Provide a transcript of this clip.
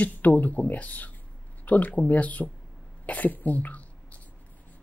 De todo começo. Todo começo é fecundo.